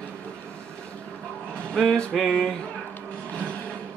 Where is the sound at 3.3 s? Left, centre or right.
Left.